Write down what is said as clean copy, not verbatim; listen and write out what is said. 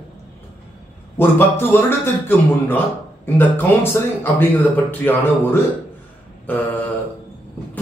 ஒரு 10 வருடத்திற்கு முன்னால் இந்த கவுன்சிலிங் அப்படிங்கிறத பற்றியான ஒரு